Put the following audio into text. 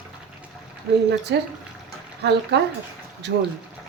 রুই মাছের হালকা ঝোল।